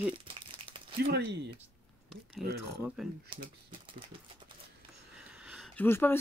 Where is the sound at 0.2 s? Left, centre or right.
Right.